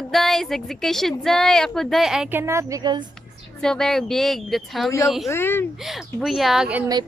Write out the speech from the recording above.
Day, sexy kay siya, day. Ako, day, I cannot because so very big the tummy. Buyag and my